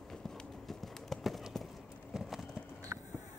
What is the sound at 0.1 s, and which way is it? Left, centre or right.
Clip-clop, centre.